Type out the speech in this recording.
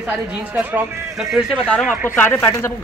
सारे जीन्स का स्टॉक मैं फिर से बता रहा हूँ आपको, सारे पैटर्न्स आपको।